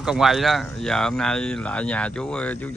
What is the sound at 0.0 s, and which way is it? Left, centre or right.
Speech, centre.